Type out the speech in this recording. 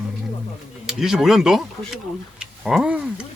25년도? 95년. 아.